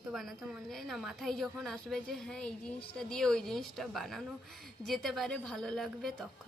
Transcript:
তো বানাতে মন যায় না, মাথায় যখন আসবে যে হ্যাঁ এই জিনিসটা দিয়ে ওই জিনিসটা বানানো যেতে পারে, ভালো লাগবে, তখন।